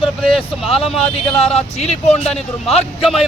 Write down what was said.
ఆంధ్రప్రదేశ్ మాలమాదిగలారా చీలిపోండని దుర్మార్గమైన.